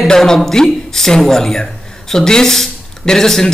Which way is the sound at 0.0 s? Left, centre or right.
Centre.